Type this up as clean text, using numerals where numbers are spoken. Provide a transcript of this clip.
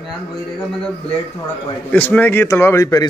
वही रहेगा, मतलब ब्लेड थोड़ा क्वालिटी। इसमें ये तलवार बड़ी प्यारी।